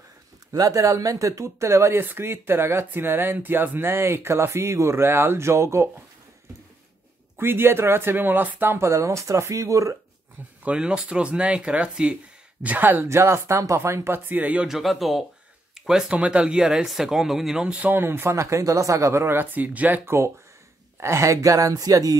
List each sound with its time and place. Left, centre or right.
0.5 s speech: right
7.3 s speech: right
10.6 s speech: centre; by 14.2 s right
14.3 s speech: centre
14.7 s speech: centre
21.0 s speech: right